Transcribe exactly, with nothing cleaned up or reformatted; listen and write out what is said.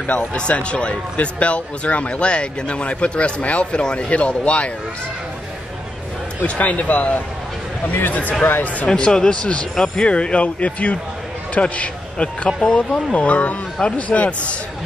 Belt, essentially. This belt was around my leg, and then when I put the rest of my outfit on, it hit all the wires, which kind of uh, amused and surprised some people. And so this is up here. Oh, if you touch a couple of them, or Um, how does that? It's